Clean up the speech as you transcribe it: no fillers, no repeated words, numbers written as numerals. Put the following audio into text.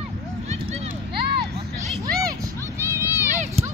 Yes! Switch! Switch!